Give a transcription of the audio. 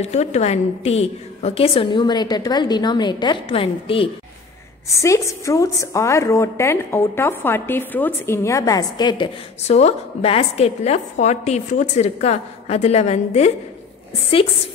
To 20. Okay, so numerator 12, denominator 20. 6 fruits are rotten out of 40 fruits in a basket. So basketல 40 fruits இருக்கா, அதில் வந்து 6.